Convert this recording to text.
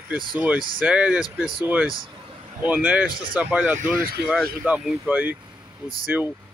Pessoas sérias, pessoas honestas, trabalhadoras, que vai ajudar muito aí o seu